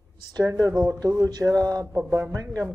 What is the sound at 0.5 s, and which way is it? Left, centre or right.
Speech, right.